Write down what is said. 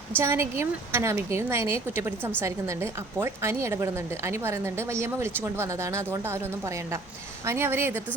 ജാനകിയും അനാമികയും നയനയെ കുറ്റപ്പെടുത്തി സംസാരിക്കുന്നുണ്ട്. അപ്പോൾ അനി ഇടപെടുന്നുണ്ട്. അനി പറയുന്നുണ്ട്, വല്യമ്മ വിളിച്ചുകൊണ്ട് വന്നതാണ്, അതുകൊണ്ട് ആരും ഒന്നും പറയണ്ട. അനി അവരെ എതിർത്ത്.